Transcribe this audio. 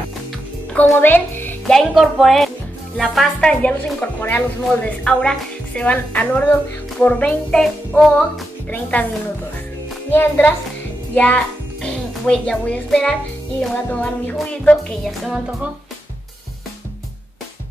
Como ven, ya incorporé la pasta, ya los incorporé a los moldes. Ahora se van al horno por 20 o 30 minutos. Mientras, ya voy a esperar y voy a tomar mi juguito que ya se me antojó.